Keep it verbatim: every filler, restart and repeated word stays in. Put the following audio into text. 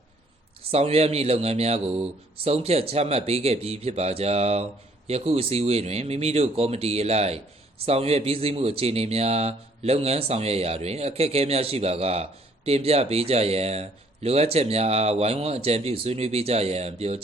ဆောင်ရွက်မည့်လုပ်ငန်းများကိုဆုံးဖြတ်ချမှတ်ပေးခဲ့ပြီးဖြစ်ပါကြောင်းယခုအစည်းအဝေးတွင်မိမိတို့ကော်မတီအလိုက်ဆောင်ရွက်ပြီးစီးမှုအခြေအနေများလုပ်ငန်းဆောင်ရွက်ရာတွင်အခက်အခဲများရှိပါကတင်ပြပေးကြရန်လိုအပ်ချက်များအားဝိုင်းဝန်းအကြံပြုဆွေးနွေးပေးကြရန်ပြော။